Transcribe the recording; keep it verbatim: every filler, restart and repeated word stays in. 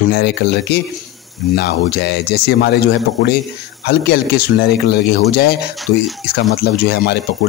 सुनहरे कलर के ना हो जाए। जैसे हमारे जो है पकौड़े हल्के हल्के सुनहरे कलर के हो जाए तो इसका मतलब जो है हमारे पकौड़े।